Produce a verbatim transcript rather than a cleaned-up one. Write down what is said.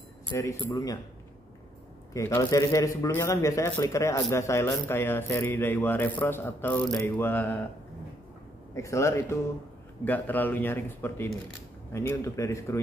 Seri sebelumnya. Oke, kalau seri-seri sebelumnya kan biasanya clickernya agak silent kayak seri Daiwa Revros atau Daiwa Exceler itu nggak terlalu nyaring seperti ini. Nah, ini untuk dari screw.